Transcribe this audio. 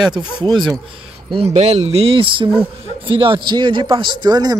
O Fusion, um belíssimo filhotinho de pastor alemão.